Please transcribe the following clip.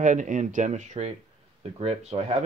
Ahead and demonstrate the grip. So I have